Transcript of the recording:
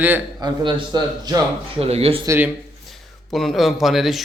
Arkadaşlar cam, şöyle göstereyim. Bunun ön paneli.